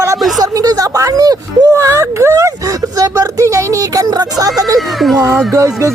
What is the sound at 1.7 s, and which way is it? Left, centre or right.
Speech, right.